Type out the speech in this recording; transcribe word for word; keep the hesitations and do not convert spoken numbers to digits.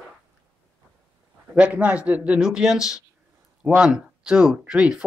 Recognize the, the nucleons. One, two, three, four.